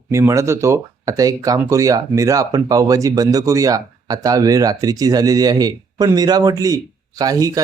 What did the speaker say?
मी म्हणत होतो, आता एक काम करूया मीरा, आपण पावभाजी बंद करूया, आता वेळ रात्रीची झालेली आहे. पण मीरा म्हटली, काही.